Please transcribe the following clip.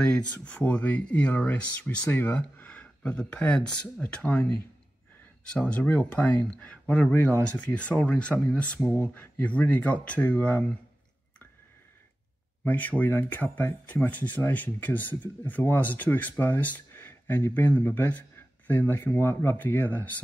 Leads for the ELRS receiver, but the pads are tiny, so it was a real pain. What I realised, if you're soldering something this small, you've really got to make sure you don't cut back too much insulation, because if the wires are too exposed and you bend them a bit, then they can rub together.